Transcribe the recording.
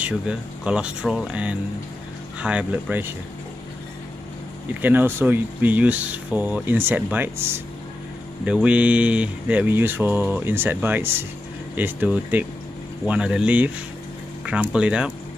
Sugar, cholesterol and high blood pressure. It can also be used for insect bites. The way that we use for insect bites is to take one of the leaf, crumple it up.